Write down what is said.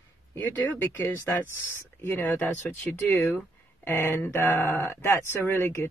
You do, because that's, you know, that's what you do. And that's a really good